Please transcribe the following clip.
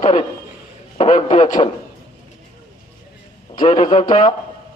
তারিখ ভোট দিয়েছেন। যে রেজাল্টটা।